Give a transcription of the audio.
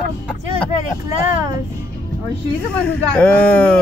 She was really close. Oh, she's the one who got close to me.